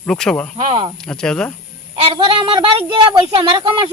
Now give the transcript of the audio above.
লোকসভা। হ্যাঁ। আচ্ছা দাদা। এরপরে আমার বাড়ির যে বলছে আমার কমাস।